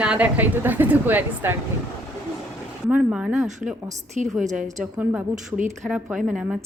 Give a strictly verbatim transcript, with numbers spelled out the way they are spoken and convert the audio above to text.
না দেখাই তো তাহলে তো কোয়ারিজ থাকবে। আমার মা না আসলে অস্থির হয়ে যায় যখন বাবুর শরীর খারাপ হয়, মানে আমার।